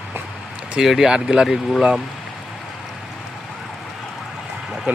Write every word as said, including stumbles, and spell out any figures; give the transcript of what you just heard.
Three D art gallery ঘুরলাম। এখন।